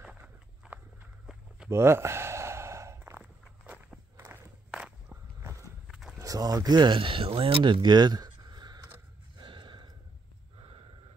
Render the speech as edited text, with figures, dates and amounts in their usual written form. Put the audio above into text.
But it's all good. It landed good.